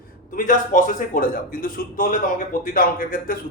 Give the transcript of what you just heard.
তুমি জাস্ট প্রসেসে করে যাও, কিন্তু সূত্র হলে তোমাকে প্রতিটা অঙ্কের ক্ষেত্রে।